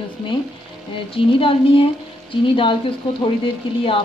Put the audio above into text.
उसमें चीनी डालनी है। चीनी डाल के उसको थोड़ी देर के लिए।